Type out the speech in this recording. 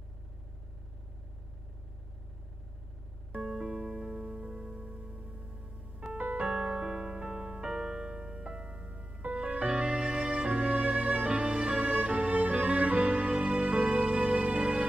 (no speech)